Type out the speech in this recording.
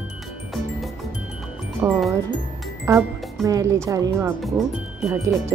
और अब मैं ले जा रही हूँ आपको यहाँ के लेक्चर।